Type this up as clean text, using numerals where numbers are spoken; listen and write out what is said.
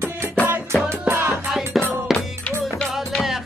গোল্লা খাইতো। ইগু চলে।